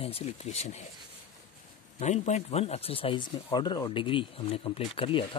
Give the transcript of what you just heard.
Differential equation है। 9.1 exercise में order और डिग्री हमने कंप्लीट कर लिया था।